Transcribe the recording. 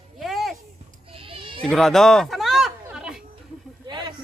Yes! Sigurado? Sama!